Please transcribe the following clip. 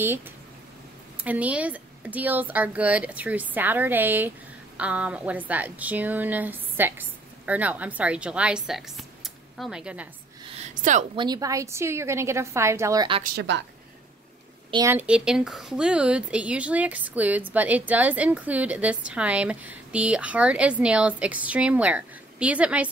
And these deals are good through Saturday, what is that, June 6th. Or no, I'm sorry, July 6th. Oh my goodness. So when you buy two, you're going to get a $5 extra buck. And it includes, it usually excludes, but it does include this time the Hard as Nails Extreme Wear. These at my